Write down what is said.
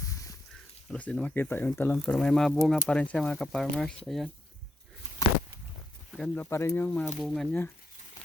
Halos di na makita yung talong pero may mga bunga pa rin siya, mga ka-farmers. Ayan. Ganda pa rin yung mga bunga niya.